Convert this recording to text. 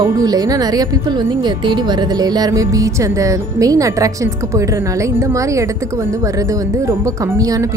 க்ரௌடும் இல்லை. ஏன்னா நிறைய பீப்புள் வந்து இங்கே தேடி வர்றதில்லை. எல்லாருமே பீச் அந்த மெயின் அட்ராக்ஷன்ஸ்க்கு போயிடுறதுனால இந்த மாதிரி இடத்துக்கு வந்து வர்றது வந்து ரொம்ப கம்மியான.